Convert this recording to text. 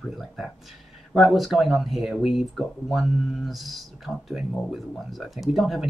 Put it like that. Right, what's going on here? We've got ones. We can't do any more with ones, I think. We don't have any.